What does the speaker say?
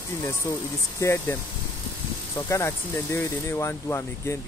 Thing dem so, e dey scare dem. Some kind of thing dem dey wey dem no wan do am again.